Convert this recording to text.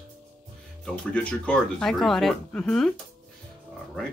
Don't forget your card. That's very I got it. important. Mm-hmm. All right.